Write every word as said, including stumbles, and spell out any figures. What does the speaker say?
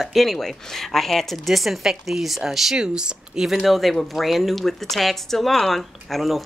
Anyway, I had to disinfect these uh, shoes, even though they were brand new with the tag still on. I don't know.